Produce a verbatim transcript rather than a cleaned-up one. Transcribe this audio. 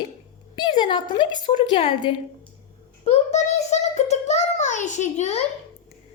Birden aklına bir soru geldi. Bulutlar insanı gıdıklar mı Ayşegül?